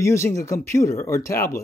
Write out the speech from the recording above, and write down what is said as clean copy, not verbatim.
Using a computer or tablet.